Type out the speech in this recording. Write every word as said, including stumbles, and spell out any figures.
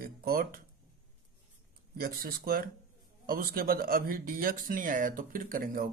Cot x square. अब उसके बाद अभी dx नहीं आया तो फिर करेंगे।